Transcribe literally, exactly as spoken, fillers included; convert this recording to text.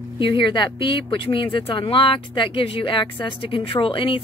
You hear that beep, which means it's unlocked. That gives you access to control anything.